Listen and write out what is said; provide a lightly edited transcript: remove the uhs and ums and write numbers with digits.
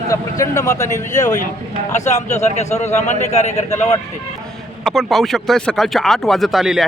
प्रचंड मताने विजय होईल असं आमच्यासारख्या सर्वसामान्य कार्यकर्त्याला वाटते. आपण पाहू शकतोय, सकाळच्या 8 वाजत आलेले.